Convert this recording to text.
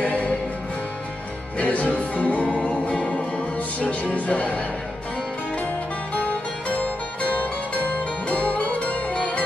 There's a fool such as I.